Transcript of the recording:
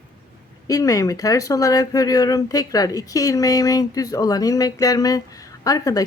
İlmeğimi ters olarak örüyorum. Tekrar iki ilmeğimi, düz olan ilmeklerimi arkadaki